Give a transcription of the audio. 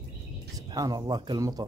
سبحان الله كل مطر.